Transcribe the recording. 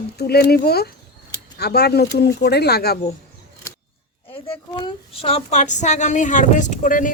তুলে নিব, আবার নতুন করে লাগাবো। এই দেখুন সব পাট শাক আমি হারভেস্ট করে নিলাম।